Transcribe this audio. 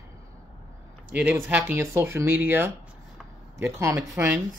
Yeah, they was hacking your social media, your karmic friends.